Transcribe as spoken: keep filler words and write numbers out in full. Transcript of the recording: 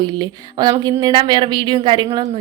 ഇല്ലേ. അപ്പോൾ നമുക്ക് ഇന്നിടാൻ വേറെ വീഡിയോയും കാര്യങ്ങളൊന്നും.